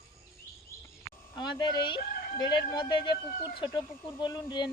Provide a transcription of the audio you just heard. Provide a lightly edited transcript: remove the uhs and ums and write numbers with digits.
আমাদের এই বেড়ের মধ্যে যে পুকুর, ছোট পুকুর বলুন, ড্রেন।